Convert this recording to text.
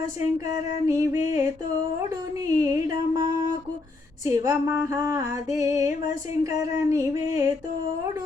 శంకర నీవే తోడు నీడ మాకు. శివ మహాదేవ శంకర నీవే తోడు.